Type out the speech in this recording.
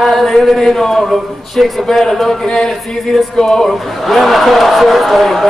Living in Orem. Chicks are better looking and it's easy to score 'em. When my cut shirt's laying.